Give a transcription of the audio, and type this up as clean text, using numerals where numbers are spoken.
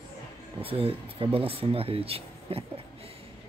Pra você ficar balançando na rede.